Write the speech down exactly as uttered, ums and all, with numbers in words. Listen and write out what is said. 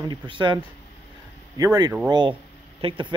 seventy percent. You're ready to roll. Take the